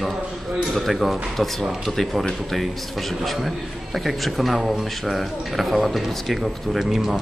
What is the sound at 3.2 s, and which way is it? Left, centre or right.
A man's voice, centre.